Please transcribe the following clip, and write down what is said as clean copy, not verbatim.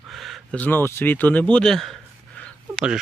Знову цвіту не буде. Може,